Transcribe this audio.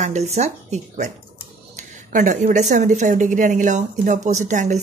Angles are equal. കണ്ടോ, ഇവിടെ 75 degree ആണെങ്കിലോ ഇതിന്റെ ഓപ്പോസിറ്റ് ആംഗിൾസ്.